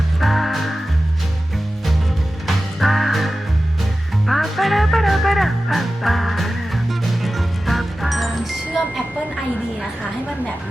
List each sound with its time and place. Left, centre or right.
0.2 s music: centre
2.8 s music: centre